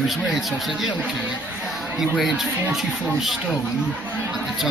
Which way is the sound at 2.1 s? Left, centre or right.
Centre.